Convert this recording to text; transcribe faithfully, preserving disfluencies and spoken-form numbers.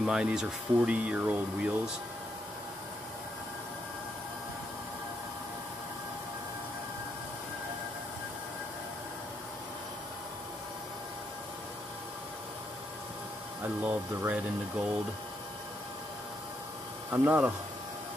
In mind, these are forty year old wheels. I love the red and the gold. I'm not a